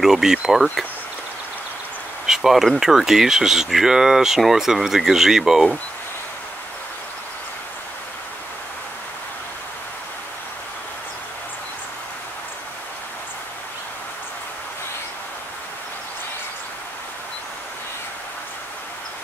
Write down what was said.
Dobie Park. Spotted turkeys is just north of the gazebo.